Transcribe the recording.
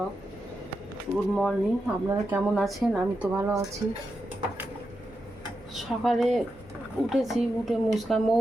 Good morning, আপনারা কেমন আছেন? আমি তো ভালো আছি। সকালে উঠেছি, উঠে মুস্কান।